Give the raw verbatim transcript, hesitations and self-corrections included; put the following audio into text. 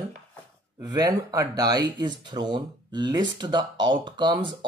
When a die is thrown, list the outcomes.